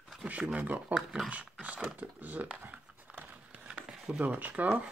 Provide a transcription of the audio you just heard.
Musimy go odpiąć niestety z pudełeczka.